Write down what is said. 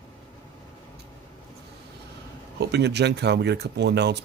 Hoping at Gen Con we get a couple announcements.